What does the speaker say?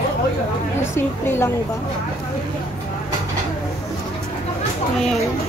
Simple lang ba? Ayan.